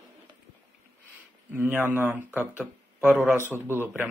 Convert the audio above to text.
У меня она как-то пару раз вот было прям.